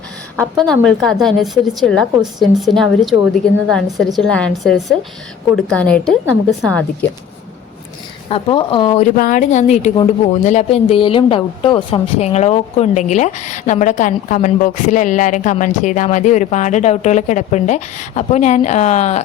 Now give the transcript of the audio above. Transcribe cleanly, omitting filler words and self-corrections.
അപ്പോൾ നമ്മൾക്ക് അതനുസരിച്ചുള്ള ക്വസ്റ്റ്യൻസിന് അവർ ചോദിക്കുന്നതനുസരിച്ചുള്ള ആൻസേഴ്സ് കൊടുക്കാനായിട്ട് നമുക്ക് സാധിക്കും. അപ്പോൾ ഒരുപാട് ഞാൻ നീട്ടിക്കൊണ്ട് പോകുന്നില്ല. അപ്പോൾ എന്തെങ്കിലും ഡൗട്ടോ സംശയങ്ങളോ ഒക്കെ ഉണ്ടെങ്കിൽ നമ്മുടെ കമൻറ്റ് ബോക്സിൽ എല്ലാവരും കമൻറ്റ് ചെയ്താൽ മതി. ഒരുപാട് ഡൗട്ടുകൾ കിടപ്പുണ്ട്. അപ്പോൾ ഞാൻ